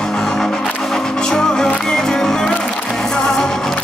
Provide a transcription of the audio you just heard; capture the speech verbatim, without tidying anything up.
조용히 듣는 내가.